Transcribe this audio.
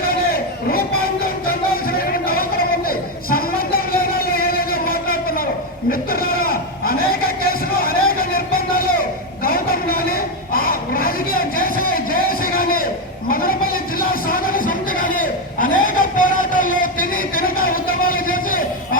రూపాంతరం చెందాల్సినటువంటి అవసరం ఉంది. సంబంధం లేని వాళ్ళు ఏదేదో మాట్లాడుతున్నారు. మిత్రులారా, అనేక కేసులు, అనేక నిర్బంధాలు గౌతమ్ కానీ, ఆ రాజకీయ జేఏసీ కానీ, మదనపల్లి జిల్లా సాధన సమితి కానీ అనేక పోరాటాల్లో తిని తినక ఉద్యమాలు చేసి.